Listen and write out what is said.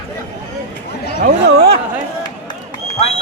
ಹೌದು.